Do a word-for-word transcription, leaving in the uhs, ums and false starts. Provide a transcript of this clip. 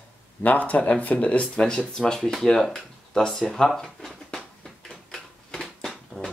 Nachteil empfinde, ist, wenn ich jetzt zum Beispiel hier das hier hab,